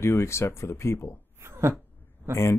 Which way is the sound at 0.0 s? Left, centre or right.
Left.